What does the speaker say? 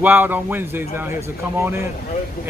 Wild on Wednesdays down here, so come on in.